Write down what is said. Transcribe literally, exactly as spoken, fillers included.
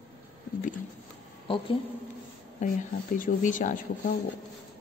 B, okay. और यहाँ पे जो भी चार्ज होगा वो।